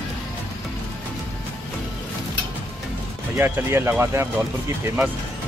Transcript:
भैया चलिए लगवाते हैं अब धौलपुर की फेमस।